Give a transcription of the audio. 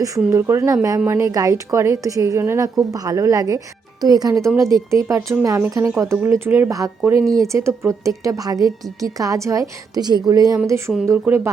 সুন্দর করে না ম্যাম মানে গাইড করে, তো সেই জন্য না খুব ভালো লাগে। তো এখানে তোমরা দেখতেই পাচ্ছ ম্যাম এখানে কতগুলো চুলের ভাগ করে নিয়েছে। তো প্রত্যেকটা ভাগে কী কী কাজ হয় তো সেগুলোই আমাদের সুন্দর করে।